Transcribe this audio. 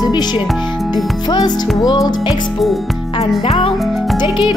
Exhibition, the first World Expo. And now, decade